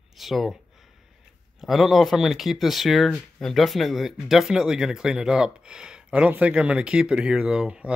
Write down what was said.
So I don't know if I'm going to keep this here. I'm definitely going to clean it up. I don't think I'm going to keep it here though.